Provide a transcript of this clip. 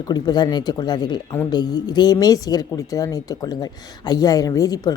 குடிப்பதாக நினைத்துக் கொள்ளாதீர்கள். அவனுடைய இதயமே சிகரெட் குடித்ததாக நினைத்துக் கொள்ளுங்கள். 5000 வேதிப்பொருள்.